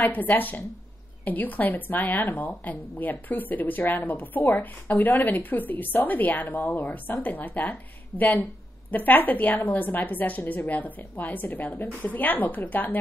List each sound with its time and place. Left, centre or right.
0.0 s a woman's voice: left